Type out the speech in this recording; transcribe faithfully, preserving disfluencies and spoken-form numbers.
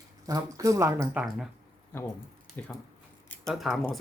นะครับ เครื่องรางต่างๆนะนะครับผมนี่ครับ แล้วถามหมอ